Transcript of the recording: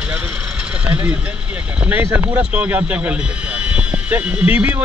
नहीं सर, पूरा स्टॉक है, आप चेक कर लीजिए। Check dB.